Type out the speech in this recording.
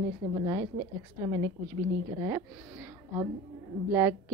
इसमें बनाया, इसमें एक्स्ट्रा मैंने कुछ भी नहीं करा है। और ब्लैक।